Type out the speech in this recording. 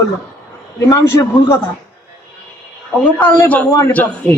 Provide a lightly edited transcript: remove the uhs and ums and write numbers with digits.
বললো, মানুষের ভুল কথা। ওগুলো পারলে ভগবান।